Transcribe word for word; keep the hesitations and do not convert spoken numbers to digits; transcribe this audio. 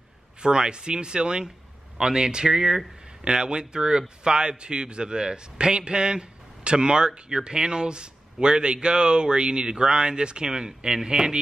for my seam sealing on the interior, and I went through five tubes of this. Paint pen to mark your panels, where they go, where you need to grind. This came in, in handy.